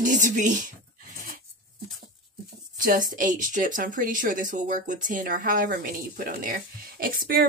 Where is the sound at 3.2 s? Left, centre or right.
Right.